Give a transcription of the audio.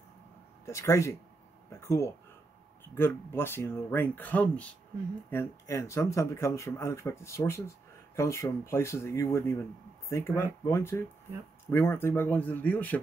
That's crazy, but cool. It's a good blessing. The rain comes, and sometimes it comes from unexpected sources. It comes from places that you wouldn't even think about going to. Yep. We weren't thinking about going to the dealership.